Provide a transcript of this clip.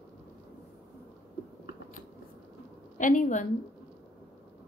Anyone?